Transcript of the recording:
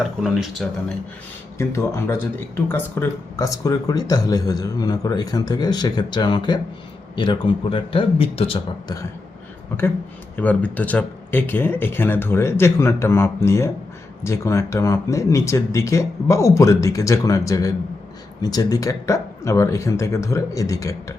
তার কোনো নিশ্চয়তা নেই। কিন্তু আমরা যদি একটু কাজ করে কাজ করে করি তাহলে হয়ে যাবে। মনে করো এখান থেকে সেক্ষেত্রে আমাকে এরকম করে একটা বৃত্তচাপ আঁকতে হয়। ওকে, এবার বৃত্তচাপ এঁকে এখানে ধরে যে কোনো একটা মাপ নিয়ে, নিচের দিকে বা উপরের দিকে যে কোনো এক জায়গায়, নিচের দিকে একটা, আবার এখান থেকে ধরে এদিকে একটা।